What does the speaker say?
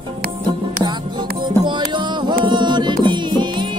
চাতক পয়হরিণী।